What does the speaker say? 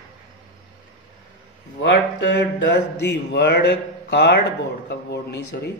What does the word cardboard, cupboard नहीं sorry,